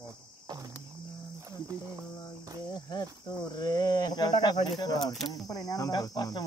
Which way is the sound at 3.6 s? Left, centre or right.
Left.